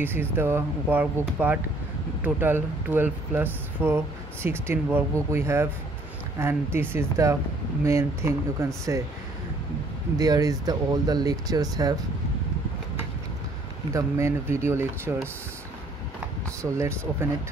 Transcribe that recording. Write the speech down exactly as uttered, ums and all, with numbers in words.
This is the workbook part. Total twelve plus four, sixteen workbook we have, and this is the main thing you can say. There is the all the lectures have the main video lectures. So let's open it.